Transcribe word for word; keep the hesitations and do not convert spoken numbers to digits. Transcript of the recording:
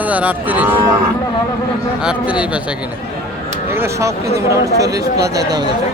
হাজার আটত্রিশ, আটত্রিশ বেচা কিনা। এগুলো সব কিন্তু মোটামুটি চল্লিশ প্লাস যাইতে হবে দর্শক।